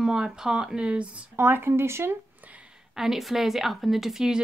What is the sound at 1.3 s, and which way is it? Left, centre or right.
Speech, right.